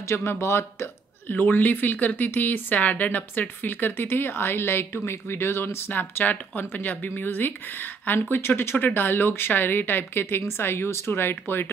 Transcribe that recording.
जब मैं बहुत लोनली फील करती थी, sad and upset feel करती थी, I like to make videos on Snapchat on Punjabi music and कुछ छोटे छोटे डायलॉग, शायरी टाइप के things. I used to write poetry.